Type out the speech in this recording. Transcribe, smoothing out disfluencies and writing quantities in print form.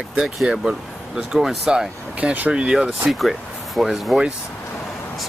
Deck here, but let's go inside. I can't show you the other secret for his voice.